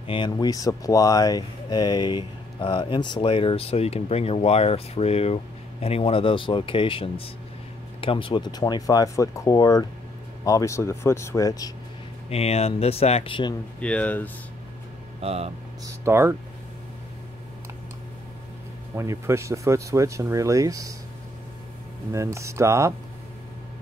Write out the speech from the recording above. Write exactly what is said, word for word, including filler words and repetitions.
And we supply a uh, insulator so you can bring your wire through any one of those locations. It comes with a twenty-five foot cord, obviously the foot switch, and this action is uh, start when you push the foot switch and release, and then stop.